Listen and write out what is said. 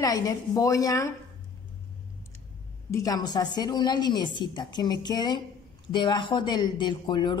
Liner voy a, digamos, hacer una linecita que me quede debajo del color.